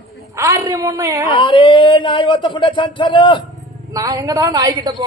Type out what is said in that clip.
ஆறு முன்னைய. அரே நாய் ஒத்த புண்ட சன்சரு. நான் எங்கடா நாய்கிட்ட.